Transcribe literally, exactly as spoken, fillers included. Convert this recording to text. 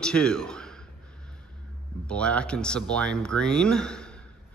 Two, black and sublime green.